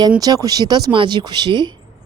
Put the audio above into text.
यांच्या खुशीतच माझी खुशी.